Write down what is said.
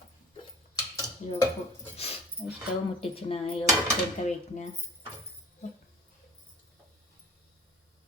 ఈ ఉప్పు స్టవ్ ముట్టించిన, ఈ ఉప్పు ఎంత పెట్టిన.